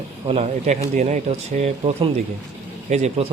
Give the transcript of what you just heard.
ও না, এটা এখান দিয়ে না, এটা হচ্ছে প্রথম দিকে, এই যে প্রথম।